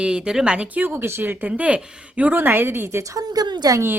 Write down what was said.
아이들을 많이 키우고 계실 텐데 요런 아이들이 이제 천금장이